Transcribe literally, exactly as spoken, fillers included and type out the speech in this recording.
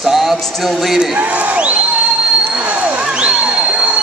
Saab still leading.